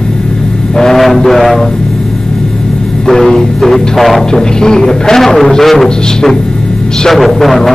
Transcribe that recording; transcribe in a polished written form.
And they talked, and he apparently was able to speak several foreign languages.